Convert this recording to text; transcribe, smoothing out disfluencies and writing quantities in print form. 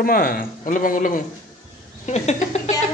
அம்மா உள்ள போங்க, உள்ள போங்க.